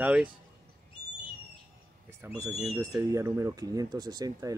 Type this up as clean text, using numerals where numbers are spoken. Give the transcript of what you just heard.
Aves. Estamos haciendo este día número 560 de